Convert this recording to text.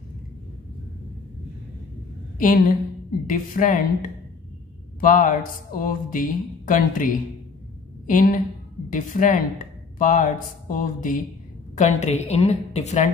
In different parts of the country, in different parts of the country, in different.